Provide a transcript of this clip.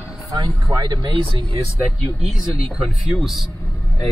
Find quite amazing is that you easily confuse a